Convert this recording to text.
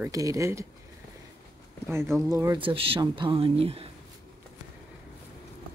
Irrigated by the Lords of Champagne.